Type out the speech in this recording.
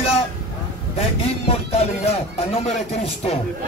De inmortalidad, al nombre de Cristo.